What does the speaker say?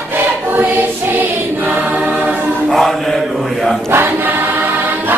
Haleluya.